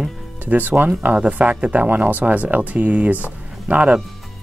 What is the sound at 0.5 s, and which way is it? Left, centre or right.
Speech, right.